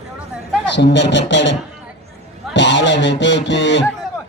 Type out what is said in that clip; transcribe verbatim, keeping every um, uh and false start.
सुंदर पकड पाहायला मिळते की.